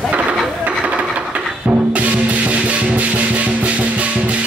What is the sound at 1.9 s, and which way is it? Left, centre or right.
Music, right.